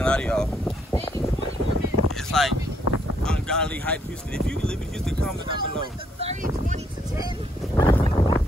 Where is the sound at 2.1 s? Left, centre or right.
Centre.